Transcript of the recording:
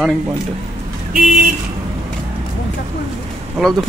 Turning point অলপ।